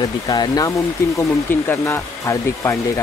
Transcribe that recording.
दिखाया। नामुमकिन को मुमकिन करना हार्दिक पांड्या का।